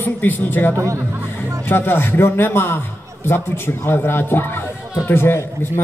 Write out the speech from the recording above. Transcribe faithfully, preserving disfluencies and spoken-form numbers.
Osm písniček a to jde. Přátelé, kdo nemá, zapůjčím, ale vrátit, protože my jsme